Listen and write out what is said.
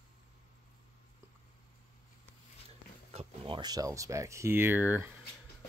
A couple more shelves back here.